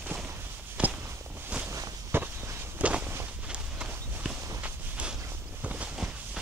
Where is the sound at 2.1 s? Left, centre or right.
Right.